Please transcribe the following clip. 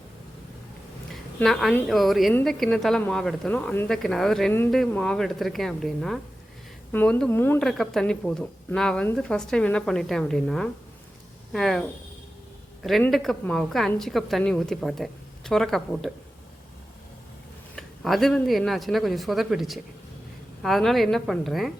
நான் ஒரு எந்த கிண்ணத்தால் மாவு எடுத்தனோ அந்த கிண்ணம், அதாவது 2 மாவு எடுத்திருக்கேன் அப்படின்னா நம்ம வந்து 3.5 கப் தண்ணி போதும். நான் வந்து ஃபஸ்ட் டைம் என்ன பண்ணிட்டேன் அப்படின்னா 2 கப் மாவுக்கு 5 கப் தண்ணி ஊற்றி பார்த்தேன், சொரக்காய் போட்டு. அது வந்து என்ன ஆச்சுன்னா கொஞ்சம் சொதப்பிடுச்சு. அதனால் என்ன பண்ணுறேன்,